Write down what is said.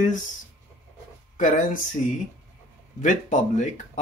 His currency with public.